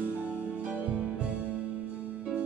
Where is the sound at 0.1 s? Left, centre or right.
Right.